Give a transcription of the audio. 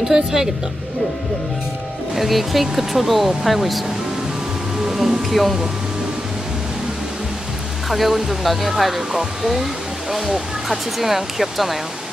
인터넷 사야겠다. 여기 케이크 초도 팔고 있어요. 이런 거 귀여운 거. 가격은 좀 나중에 봐야 될 것 같고 이런 거 같이 주면 귀엽잖아요.